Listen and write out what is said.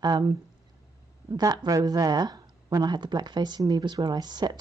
That row there, when I had the black facing me, was where I set